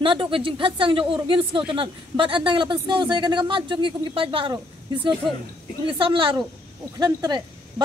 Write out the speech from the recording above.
Naduh ka jingphet seng jong u ruh ngim sngewtynnat. Bad ynda ngi la pynsngew sa ïa kane ka mat jong ngi kum ki paidbah ruh, ngi sngewthuh kum ki samla ruh u khlem treh.